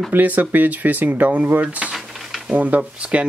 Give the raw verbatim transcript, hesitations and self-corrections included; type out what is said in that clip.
Place a page facing downwards on the scanner.